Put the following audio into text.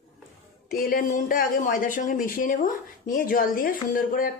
তেল আর নুনটা আগে ময়দার সঙ্গে মিশিয়ে নেব, নিয়ে জল দিয়ে সুন্দর করে।